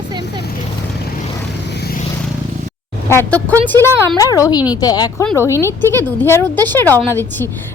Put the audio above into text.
এতক্ষণ ছিলাম আমরা রোহিণীতে, এখন রোহিণীর থেকে দুধিয়ার উদ্দেশ্যে রওনা দিচ্ছি।